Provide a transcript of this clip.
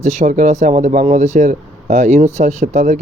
যে সরকার আছে আমাদের বাংলাদেশের ইউনূস স্যার, তাদেরকে।